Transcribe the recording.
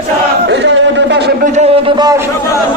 বিজয় দিবস, বিজয় দিবস।